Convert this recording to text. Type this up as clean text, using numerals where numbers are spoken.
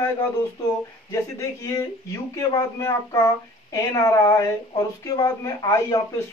आएगा दोस्तों। जैसे देखिए यू के बाद में आपका एन आ रहा है और उसके बाद में आई यहाँ पे।